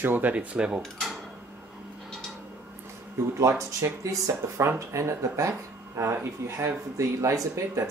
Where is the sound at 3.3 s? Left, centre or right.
Right.